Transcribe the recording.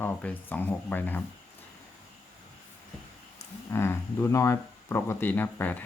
ก็เป็น26ไปนะครับ ดูน้อยปกตินะ8